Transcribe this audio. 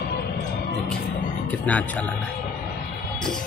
देखिए कितना अच्छा लग रहा है।